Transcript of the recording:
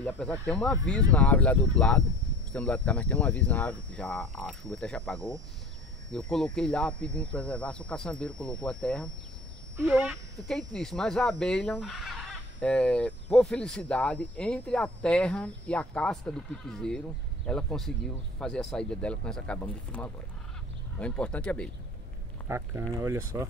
Apesar que tem um aviso na árvore lá do outro lado, estamos lá de cá, mas tem um aviso na árvore que já a chuva até já apagou. Eu coloquei lá pedindo preservação, o caçambeiro colocou a terra. E eu fiquei triste, mas a abelha, por felicidade, entre a terra e a casca do piquizeiro, ela conseguiu fazer a saída dela, que nós acabamos de filmar agora. O importante é a abelha. Bacana, olha só.